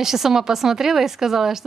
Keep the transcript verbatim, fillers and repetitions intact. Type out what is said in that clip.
Я еще сама посмотрела и сказала, что